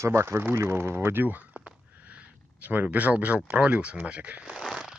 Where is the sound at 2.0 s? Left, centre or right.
Right.